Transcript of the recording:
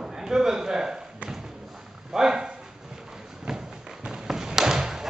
En dubbelträff. Fight!